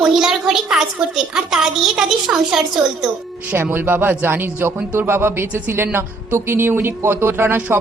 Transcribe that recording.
মহিলার ঘরে কাজ করতেন আর তা দিয়ে তাদের সংসার চলতো। শ্যামল বাবা, জানিস যখন তোর বাবা বেঁচে ছিলেন না, তোকে নিয়ে উনি কতটা না।